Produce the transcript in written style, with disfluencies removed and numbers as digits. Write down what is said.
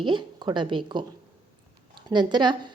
ಕೊಡಬೇಕು. ನಂತರ.